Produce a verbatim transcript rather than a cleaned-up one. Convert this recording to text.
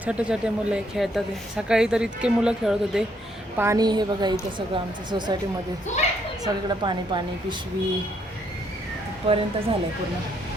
छोटे छोटे मुलं खेळतात आहे. सकाळी तर इतके मुलं खेळत होते. पाणी हे बघा इथं सगळं आमच्या सोसायटीमध्ये सगळीकडं पाणी पाणी, पिशवी तिथपर्यंत झालं आहे पूर्ण.